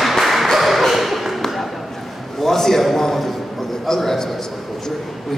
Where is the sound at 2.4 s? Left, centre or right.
Centre.